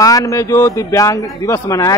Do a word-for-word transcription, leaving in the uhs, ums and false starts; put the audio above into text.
वर्तमान में जो दिव्यांग दिवस मनाया।